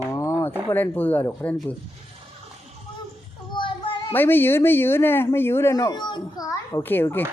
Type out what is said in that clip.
ถึงก็เล่นเพื่อลูก เล่นเพื่อ ไม่ยืน ไม่ยืนนะ ไม่ยืนเลยเนาะ โอเค โอเค